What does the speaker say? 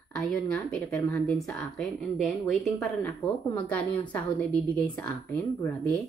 Ayun nga, pinapirmahan din sa akin. And then, waiting pa rin ako kung magkano yung sahod na ibibigay sa akin. Grabe.